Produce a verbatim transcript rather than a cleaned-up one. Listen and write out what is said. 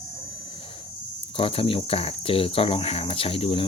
ก็ถ้ามีโอกาสเจอก็ลองหามาใช้ดูนะ